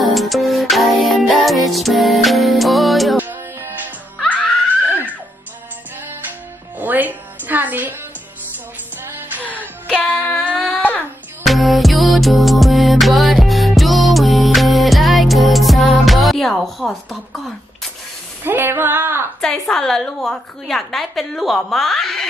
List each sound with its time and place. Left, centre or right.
0.0 s music: centre
3.2 s music: right
6.8 s music: right
9.0 s music: right
9.5 s wail: left
11.4 s music: centre
18.4 s female singing: right
19.4 s a woman's voice: centre